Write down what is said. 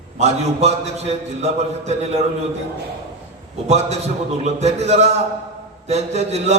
माजी उपाध्यक्ष आहेत, जिल्हा परिषद त्यांनी लढवली होती, उपाध्यक्ष पद उरलं. त्यांनी जरा त्यांच्या जिल्हा.